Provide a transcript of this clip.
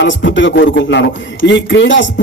మనస్ఫూర్తిగా కోరుకుంటున్నాను. ఈ క్రీడా.